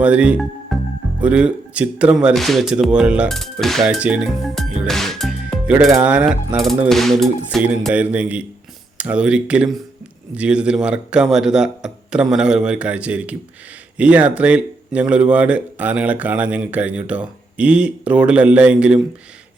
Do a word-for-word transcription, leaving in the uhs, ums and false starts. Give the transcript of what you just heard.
മാതിരി ഒരു ചിത്രം വരച്ച് വെച്ചതുപോലുള്ള ഒരു കാഴ്ചയാണ് ഇവിടെ നിന്ന്. ഇവിടെ ഒരു ആന നടന്നു വരുന്നൊരു സീൻ ഉണ്ടായിരുന്നെങ്കിൽ അതൊരിക്കലും ജീവിതത്തിൽ മറക്കാൻ പറ്റാത്ത അത്ര മനോഹരമായ ഒരു കാഴ്ചയായിരിക്കും. ഈ യാത്രയിൽ ഞങ്ങൾ ഒരുപാട് ആനകളെ കാണാൻ ഞങ്ങൾക്ക് കഴിഞ്ഞു കേട്ടോ. ഈ റോഡിലല്ല എങ്കിലും.